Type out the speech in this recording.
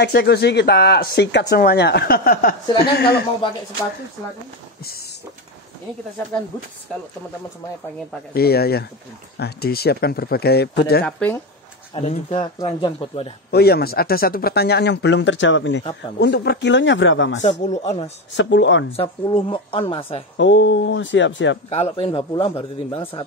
Eksekusi kita sikat semuanya. Silakan kalau mau pakai sepatu silakan. Ini kita siapkan boots kalau teman-teman semuanya pengen pakai. Iya. Nah, disiapkan berbagai boot ya. ada Caping, ada juga keranjang buat wadah. Oh iya Mas, ada satu pertanyaan yang belum terjawab ini. Apa, Mas? Untuk per kilonya berapa Mas? 10 on Mas. 10 on. 10 on Mas. Oh, siap siap. Kalau pengen bawa pulang baru ditimbang.